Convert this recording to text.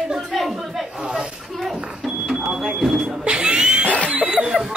Pull it back, pull it back, pull it back. Come on. I don't think it's.